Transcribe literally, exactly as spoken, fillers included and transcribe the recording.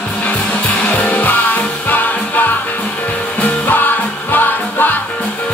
Rock, rock, rock. Rock, rock, rock.